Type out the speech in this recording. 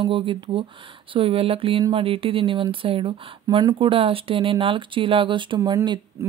ಒಣಗೋಗಿದ್ವು. So ಇವೆಲ್ಲ clean ಮಾಡಿ ಇಟ್ಟಿದ್ದೀನಿ ಒಂದು ಸೈಡು. ಮಣ್ಣು ಕೂಡ ಅಷ್ಟೇ, 4 ಚೀಲ ಆಗೋಷ್ಟು ಮಣ್ಣು.